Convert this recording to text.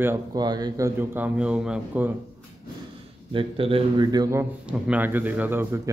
आपको आगे का जो काम है वो मैं आपको देखते रहे वीडियो को, उसमें आगे देखा था कि क्या।